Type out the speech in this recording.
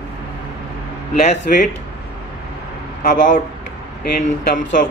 Less weight about in terms of